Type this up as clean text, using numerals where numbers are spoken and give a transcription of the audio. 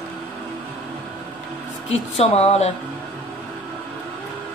Schizzo male.